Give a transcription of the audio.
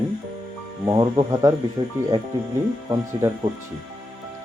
মহার্ঘ ভাতার বিষয়টি অ্যাক্টিভলি কনসিডার করছি।